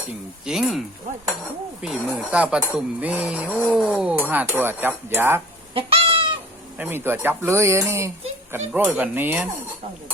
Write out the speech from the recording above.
จริงๆ ฝีมือสาวปทุมนี่ โอ้ หาตัวจับยาก ไม่มีตัวจับเลยไอ้นี่ กันหรอยแบบนี้